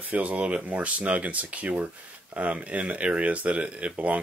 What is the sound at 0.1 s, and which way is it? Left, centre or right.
Speech, right.